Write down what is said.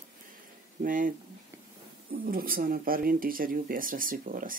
मैं Rukhsana Parveen, teacher UPS Rasripora से।